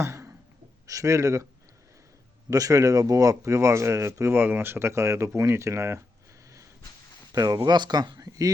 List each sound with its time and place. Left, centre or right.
0.0 s a sound: right
0.9 s speech: right
2.5 s speech: right
4.4 s speech: right
7.3 s speech: right
7.7 s speech: right
8.2 s a sound: right